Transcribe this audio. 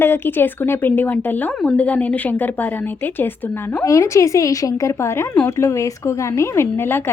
పండగకి చేసుకునే పిండి వంటల్లో ముందుగా నేను శంకర్పారనైతే చేస్తున్నాను. నేను చేసే ఈ శంకర్పార నోట్లో వేసుకోగానే వెన్నెలా.